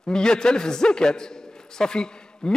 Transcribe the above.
100,000 n zzakat. Ṣafi,